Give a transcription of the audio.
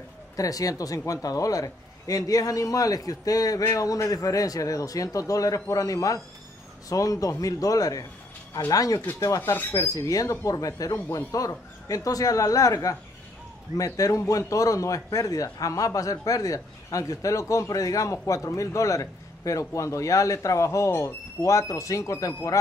350 dólares. En 10 animales que usted vea una diferencia de 200 dólares por animal, son 2000 dólares al año que usted va a estar percibiendo por meter un buen toro. Entonces, a la larga, meter un buen toro no es pérdida, jamás va a ser pérdida, aunque usted lo compre, digamos, 4000 dólares, pero cuando ya le trabajó 4 o 5 temporadas,